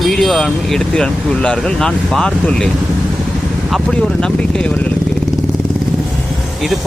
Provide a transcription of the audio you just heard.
Video எடுத்து அனுப்பியுள்ளார்கள். நான் பார்த்துள்ளேன். அப்படி ஒரு நம்பிக்கை அவர்களுக்கு. இது.